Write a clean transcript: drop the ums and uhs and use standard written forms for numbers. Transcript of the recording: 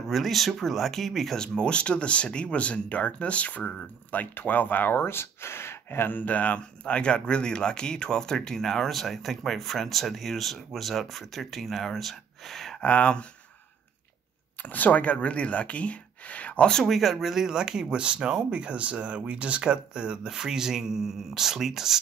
Really super lucky because most of the city was in darkness for like 12 hours. And I got really lucky, 12, 13 hours. I think my friend said he was out for 13 hours. So I got really lucky. Also, we got really lucky with snow because we just got the freezing sleet.